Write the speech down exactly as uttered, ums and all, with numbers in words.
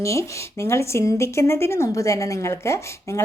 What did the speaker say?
നിങ്ങൾ ചിന്തിക്കുന്നതിന് മുമ്പ് തന്നെ നിങ്ങൾക്ക് നിങ്ങൾ.